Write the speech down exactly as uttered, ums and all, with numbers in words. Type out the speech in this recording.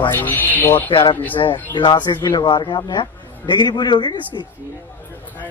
भाई बहुत प्यारा पीस है, ग्लासेस भी लगवा रखे हैं आपने। डिग्री पूरी होगी इसकी?